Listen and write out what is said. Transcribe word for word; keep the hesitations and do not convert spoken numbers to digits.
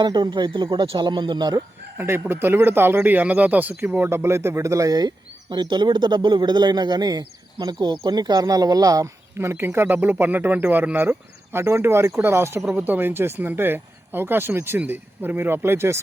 అటువంటి రైతులు కూడా చాలామంది ఉన్నారు. అంటే ఇప్పుడు తొలి విడత ఆల్రెడీ అన్నదాత సుఖీభవ డబ్బులు అయితే విడుదలయ్యాయి. మరి తొలి విడత డబ్బులు విడుదలైనా కానీ మనకు కొన్ని కారణాల వల్ల మనకి ఇంకా డబ్బులు పడినటువంటి వారు ఉన్నారు. అటువంటి వారికి కూడా రాష్ట్ర ప్రభుత్వం ఏం చేసిందంటే అవకాశం ఇచ్చింది. మరి మీరు అప్లై చేసు.